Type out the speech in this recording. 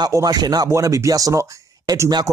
Wɔn ahwɛ na aboa no biribi so no atumi akɔ.